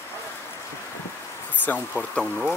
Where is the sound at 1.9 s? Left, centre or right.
Centre.